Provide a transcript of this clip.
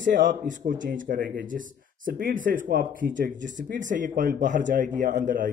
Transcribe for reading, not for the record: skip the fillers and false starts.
से आप इसको चेंज करेंगे, जिस स्पीड से इसको आप खींचेंगे, जिस स्पीड से ये कॉइल बाहर जाएगी या अंदर आएगी।